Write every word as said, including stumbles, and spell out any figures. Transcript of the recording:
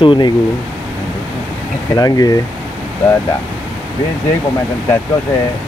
Niku. Lah nggih. Lah ndak. Benjing pementen dados e.